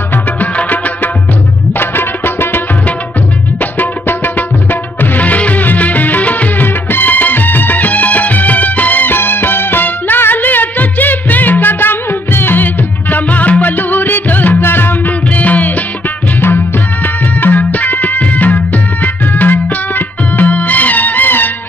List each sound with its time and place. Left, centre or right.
0.6 s music: left
1.7 s music: left
3.7 s music: left
16.3 s music: left